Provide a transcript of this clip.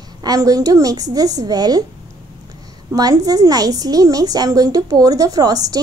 I am going to mix this well. Once this is nicely mixed, I am going to pour the frosting.